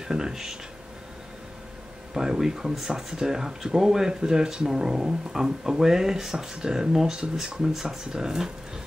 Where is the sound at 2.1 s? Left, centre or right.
Centre.